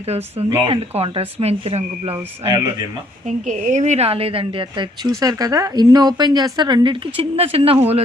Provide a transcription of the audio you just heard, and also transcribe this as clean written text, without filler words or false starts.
వస్తుంది. And contrast మెంతి రంగు బ్లౌజ్. ఎల్లో దీమ్మా. ఇంకేమీ రాలేదండి అత్త. చూసారు కదా, ఇన్ని ఓపెన్ చేస్తారు, రెండింటికి చిన్న చిన్న హోల్.